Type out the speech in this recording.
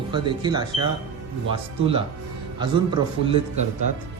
लोक देखील अशा वास्तूला अजून प्रफुल्लित करतात.